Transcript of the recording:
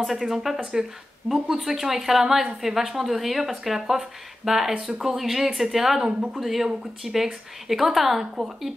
Cet exemple-là parce que beaucoup de ceux qui ont écrit à la main, ils ont fait vachement de rayures parce que la prof, bah, elle se corrigeait, etc. Donc beaucoup de rayures, beaucoup de Tipex. Et quand t'as un cours hyper